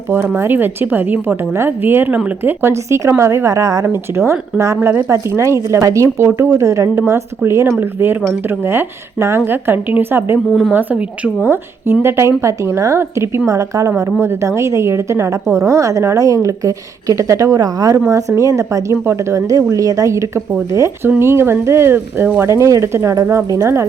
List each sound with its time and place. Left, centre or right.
0.1 s a woman's voice: right
10.7 s a woman's voice: centre
11.4 s a woman's voice: right
13.5 s a woman's voice: right